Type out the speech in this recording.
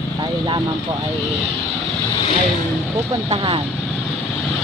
Tayo lamang po ay pupuntahan.